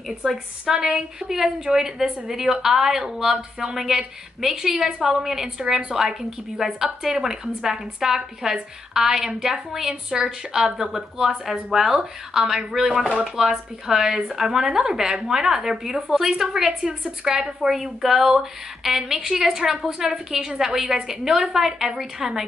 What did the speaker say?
It's like stunning. Hope you guys enjoyed this video. I loved filming it. Make sure you guys follow me on Instagram so I can keep you guys updated when it comes back in stock, because I am definitely in search of the lip gloss as well. I really want the lip gloss because I want another bag. Why not? They're beautiful. Please don't forget to subscribe before you go, and make sure you guys turn on post notifications. That way you guys get notified every time I